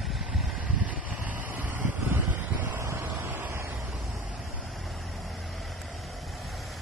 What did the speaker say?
(no speech)